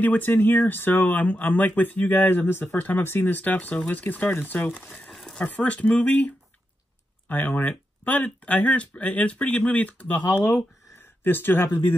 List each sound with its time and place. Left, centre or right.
0.0 s speech: left
5.1 s a sound: centre
5.6 s speech: left
10.3 s speech: left